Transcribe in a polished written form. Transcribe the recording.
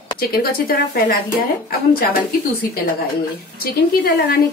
Chicken को अच्छी तरह फैला दिया है। अब हम चावल की दूसरी तह लगाएंगे। चिकन की तह लगाने।